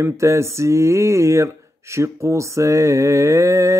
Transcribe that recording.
תסיר שיקוסי.